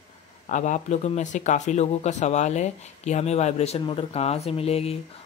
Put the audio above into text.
अब आप लोगों में से काफ़ी लोगों का सवाल है कि हमें वाइब्रेशन मोटर कहाँ से मिलेगी।